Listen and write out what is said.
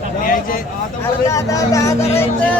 न्यायचे.